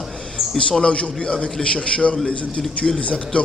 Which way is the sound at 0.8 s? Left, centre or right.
Left.